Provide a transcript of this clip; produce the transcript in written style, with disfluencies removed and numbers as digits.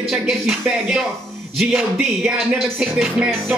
I guess she fagged off. G.O.D., I never take this mask off.